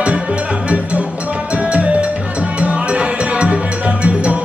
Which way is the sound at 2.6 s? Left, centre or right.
Right.